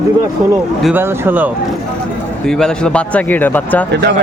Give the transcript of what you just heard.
দুই বেলা 16। দুই বেলা 16। দুই বেলা 16। বাচ্চা কি এটা? বাচ্চা?